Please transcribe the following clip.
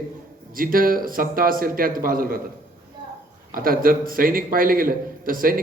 जिथं सत्ता असेल त्याच बाजूला राहतात. आता जर सैनिक पाहिले गेलं तर सैनिक.